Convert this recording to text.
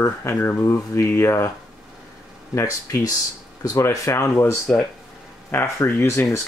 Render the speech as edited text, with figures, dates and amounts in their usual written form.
And remove the next piece, because what I found was that after using this